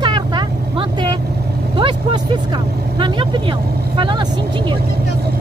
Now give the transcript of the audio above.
Caro, tá? Manter dois postos fiscal, na minha opinião, falando assim, dinheiro.